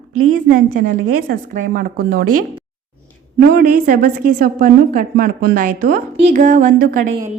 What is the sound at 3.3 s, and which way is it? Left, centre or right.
A woman's voice, right.